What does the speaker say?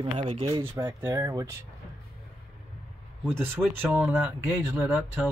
Even have a gauge back there, which with the switch on and that gauge lit up tells